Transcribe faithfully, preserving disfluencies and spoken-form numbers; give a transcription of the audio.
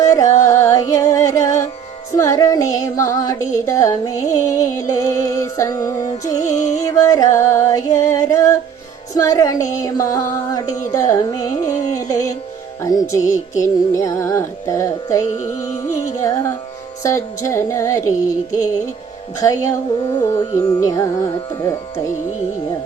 ರಾಯರ ಸ್ಮರಣೆ ಮಾಡಿದ ಮೇಲೆ, ಸಂಜೀವರಾಯರ ಸ್ಮರಣೆ ಮಾಡಿದ ಮೇಲೆ, ಅಂಜಿಕಿನ್ಯಾತ ಕೈಯ, ಸಜ್ಜನರಿಗೆ ಭಯವೂ ಇನ್ಯಾತ ಕೈಯ.